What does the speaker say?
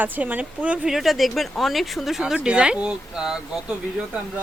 আছে, মানে পুরো ভিডিওটা দেখবেন, অনেক সুন্দর সুন্দর ডিজাইন। গত ভিডিওতে আমরা।